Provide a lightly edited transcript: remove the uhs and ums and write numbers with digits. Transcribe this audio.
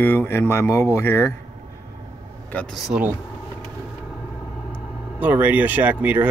In my mobile here, got this little RadioShack meter.